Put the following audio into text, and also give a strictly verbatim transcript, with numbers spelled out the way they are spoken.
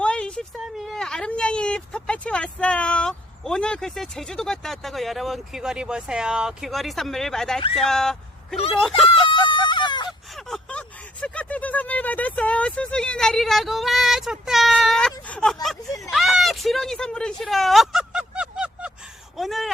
오월 이십삼 일 아름냥이 텃밭에 왔어요. 오늘 글쎄 제주도 갔다 왔다고. 여러분 귀걸이 보세요. 귀걸이 선물 받았죠. 그리고 스커트도 선물 받았어요. 스승의 날이라고. 와, 좋다. 아, 지렁이 선물은 싫어요. 오늘.